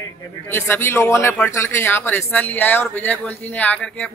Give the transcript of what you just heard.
ये सभी लोगों ने बढ़ चढ़ के यहाँ पर हिस्सा लिया है और विजय गोयल जी ने आकर के।